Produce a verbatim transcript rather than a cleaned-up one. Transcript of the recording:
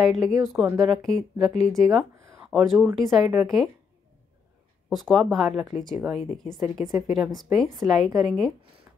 Side लगे उसको अंदर रखी रख लीजिएगा और जो उल्टी साइड रखे उसको आप बाहर रख लीजिएगा। ये देखिए इस तरीके से फिर हम इस पर सिलाई करेंगे।